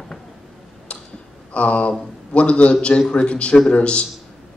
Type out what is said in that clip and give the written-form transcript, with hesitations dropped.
One of the jQuery contributors